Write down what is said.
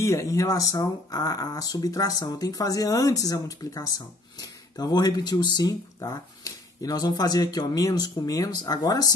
Em relação à subtração. Eu tenho que fazer antes a multiplicação. Então, eu vou repetir o 5, tá? E nós vamos fazer aqui, ó, menos com menos. Agora sim.